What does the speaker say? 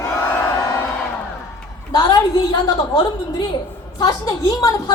나라를 위해 일한다던 어른분들이 자신의 이익만을